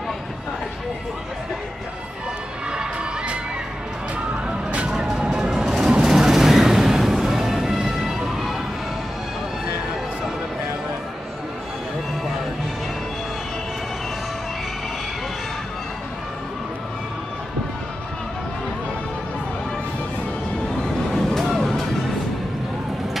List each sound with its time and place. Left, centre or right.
2.7 s crowd: centre
4.5 s vehicle: right
4.9 s a sound: centre
20.8 s vehicle: centre